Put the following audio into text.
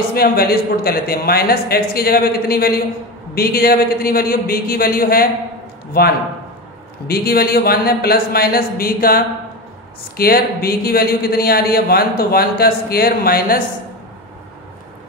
इसमें हम values put कर लेते हैं। माइनस एक्स की जगह पे कितनी वैल्यू, बी की जगह पे कितनी वैल्यू, बी की वैल्यू है 1, बी की वैल्यू 1 है, plus minus B का स्क्वायर, बी की वैल्यू कितनी आ रही है 1, तो 1 का स्क्वायर माइनस।